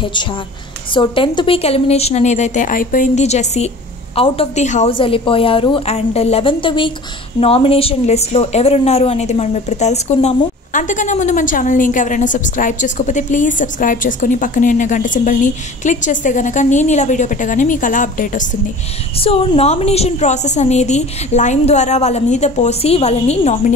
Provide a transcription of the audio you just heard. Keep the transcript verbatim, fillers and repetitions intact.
H R. So tenth week elimination అనేది అయితే అయిపోయింది. Jessie out of the house వెళ్ళిపోయారు. And eleventh week nomination లిస్ట్లో ఎవరున్నారు అనేది మనం ఇప్పుడు తెలుసుకుందాము. అంతకన్నా ముందు మన ఛానల్ని ఇంకా ఎవరైనా సబ్స్క్రైబ్ చేసుకోకపోతే ప్లీజ్ సబ్స్క్రైబ్ చేసుకొని పక్కనే ఉన్న గంట సింబల్ని క్లిక్ చేస్తే కనుక నేను ఇలా వీడియో పెట్టగానే మీకు అలా అప్డేట్ వస్తుంది. So nomination process అనేది లైమ్ ద్వారా వాళ్ళ మీద పోసి వాళ్ళని నామినేట్.